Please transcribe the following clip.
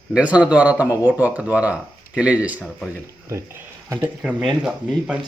నిరసన ద్వారా తమ ఓటు హక్కు ద్వారా తెలియజేసినారు ప్రజలు. రైట్. అంటే ఇక్కడ మెయిన్గా మీ